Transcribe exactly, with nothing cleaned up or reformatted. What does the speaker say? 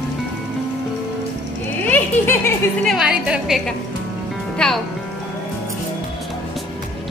इसने हमारी तरफ फेंका, उठाओ।